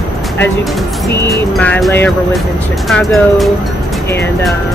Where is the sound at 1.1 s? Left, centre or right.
Centre.